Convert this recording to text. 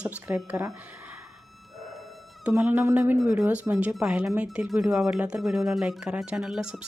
Subscribe करा. तुम्हाला नवनवीन व्हिडिओज म्हणजे पाहायला मिळतील. व्हिडिओ आवडला तर व्हिडिओला लाईक करा, चॅनलला सबस्क्राईब.